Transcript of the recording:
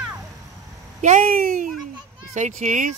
Yay! Say cheese.